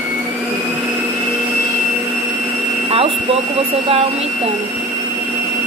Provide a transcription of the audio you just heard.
Aos poucos você vai aumentando.